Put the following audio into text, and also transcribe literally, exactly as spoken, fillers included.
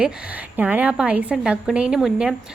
ഞാൻ ആ പായസം ഉണ്ടാക്കുന്നതിന് മുന്നേ.